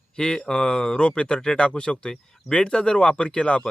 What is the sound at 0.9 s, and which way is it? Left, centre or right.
Speech, left.